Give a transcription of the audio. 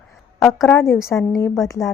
11 दिवसांनी बदला.